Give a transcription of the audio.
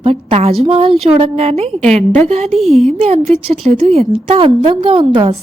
But Taj Mahal చూడంగానే ఎండగాని ఏమీ అనిపించట్లేదు, ఎంత అందంగా ఉందో.